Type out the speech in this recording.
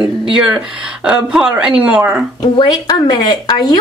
Your parlor anymore. Wait a minute. Are you